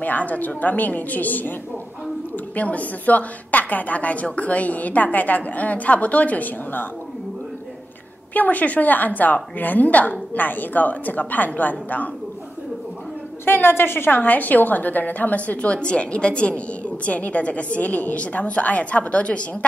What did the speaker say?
们要按照主的命令去行，并不是说大概大概就可以，大概大概差不多就行了，并不是说要按照人的那一个这个判断的。所以呢，这世上还是有很多的人，他们是做简历的经理，简历的这个洗礼，是他们说，哎呀，差不多就行。